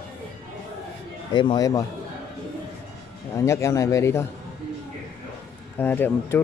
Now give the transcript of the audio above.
Êm rồi, êm rồi. Nhấc em này về đi thôi. Rượu một chút.